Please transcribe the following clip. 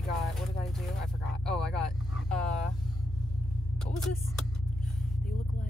Got, what did I do? I forgot. Oh, I got, what was this? They look like.